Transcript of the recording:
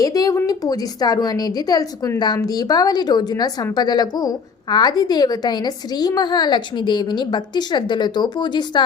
ఏ దేవుణ్ణి పూజిస్తారు అనేది తెలుసుకుందాం. దీపావళి రోజున సంపదలకు ఆది దేవత అయిన శ్రీ మహాలక్ష్మీదేవిని భక్తి శ్రద్ధలతో పూజిస్తారు.